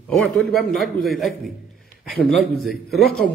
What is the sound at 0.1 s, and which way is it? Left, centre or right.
Speech, centre.